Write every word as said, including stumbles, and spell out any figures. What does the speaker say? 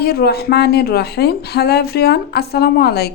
রহমানির রহিম। Hello everyone, আসসালামু আলাইকুম।